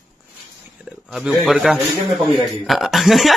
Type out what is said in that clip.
अभी ऊपर का।